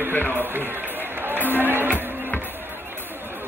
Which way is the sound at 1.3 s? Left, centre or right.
Right.